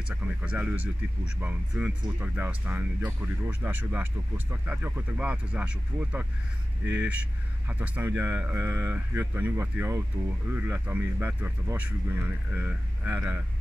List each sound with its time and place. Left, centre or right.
0.1 s speech: centre
6.8 s speech: right
7.8 s speech: centre